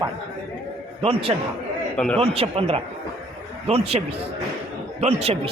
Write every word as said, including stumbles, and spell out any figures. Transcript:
पाच, दोनशे दहा. पंधरा. दोनशे पंधरा, दोनशे वीस, दोनशे वीस.